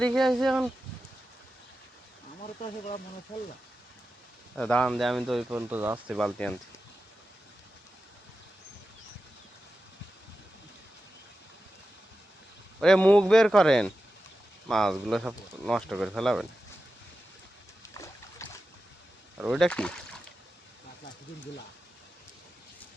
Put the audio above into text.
রেখে আসি এখন। আমার তো সে মনে ফেললাম। দাঁড়ান দে, আমি তো ওই পর্যন্ত যাচ্ছি বালতি আনতে। ওরে মুখ বের করেন, মাছগুলো সব নষ্ট করে ফেলাবেন। আর ওইটা কি? কাতলা।